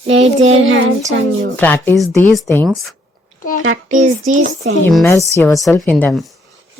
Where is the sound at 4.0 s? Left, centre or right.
Right.